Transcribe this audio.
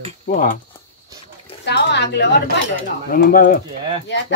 ပှၤ တၢ်အီၣ်အကလၢအီၣ်တဘၣ်လၢၤနီၤ,